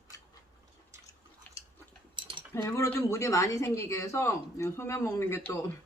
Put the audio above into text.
일부러 좀 물이 많이 생기게 해서 소면 먹는 게 또.